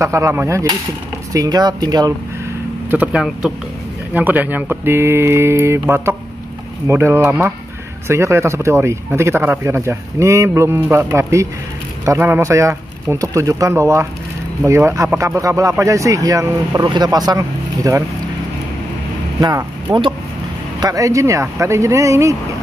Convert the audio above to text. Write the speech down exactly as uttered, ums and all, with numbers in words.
Saklar lamanya, jadi sehingga tinggal tetap nyangkut, nyangkut ya, nyangkut di batok model lama sehingga kelihatan seperti ori. Nanti kita akan rapikan aja. Ini belum rapi karena memang saya untuk tunjukkan bahwa bagaimana, apa kabel-kabel apa aja sih yang perlu kita pasang gitu kan. Nah, untuk card engine-nya, card engine-nya ini.